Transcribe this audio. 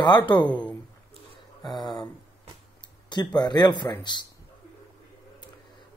Have to keep real friends.